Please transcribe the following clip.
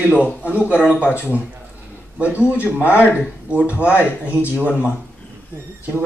લો અનુકરણ પાછું, બધું જ માંડ ગોઠવાય અહીં જીવનમાં.